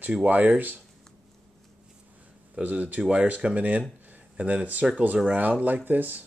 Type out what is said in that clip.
Two wires. Those are the two wires coming in. And then it circles around like this.